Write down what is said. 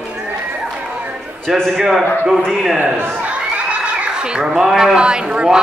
Jessica Godinez. She's Ramaya behind.